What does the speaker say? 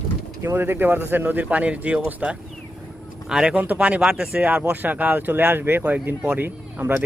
ইতিমধ্যে দেখতে পারতেছেন নদীর পানির যে অবস্থা। আর এখন তো পানি বাড়তেছে, আর বর্ষাকাল চলে আসবে কয়েকদিন পরই। আমরা।